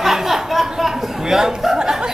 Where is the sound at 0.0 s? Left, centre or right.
Centre.